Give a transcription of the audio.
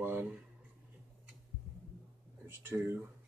One, there's two.